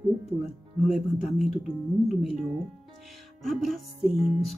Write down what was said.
Cúpula no levantamento do mundo melhor, abracemos.